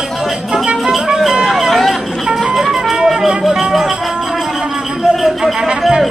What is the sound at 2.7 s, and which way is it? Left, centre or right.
Music, centre.